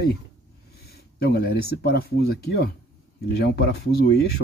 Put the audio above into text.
Aí. Então, galera, esse parafuso aqui, ó, ele já é um parafuso eixo.